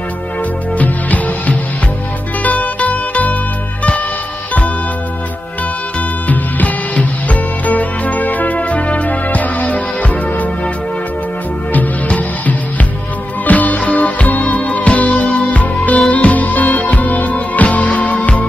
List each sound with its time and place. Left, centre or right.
0.7 s music: left
6.2 s music: left
11.7 s music: left